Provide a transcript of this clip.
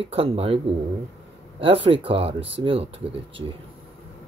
African 말고 Africa를 쓰면 어떻게 될지.